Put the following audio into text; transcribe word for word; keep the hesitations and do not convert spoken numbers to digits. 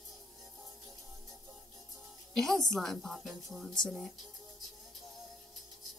It has Latin pop influence in it.